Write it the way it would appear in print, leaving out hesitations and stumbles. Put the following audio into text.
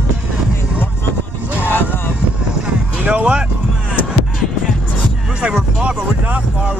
You know what? Looks like we're far, but we're not far.